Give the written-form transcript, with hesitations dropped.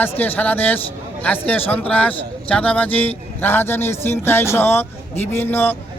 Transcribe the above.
আজকে সারা দেশ আজকে সন্ত্রাস, চাঁদাবাজি, রাহাজানি, ছিনতাই সহ বিভিন্ন।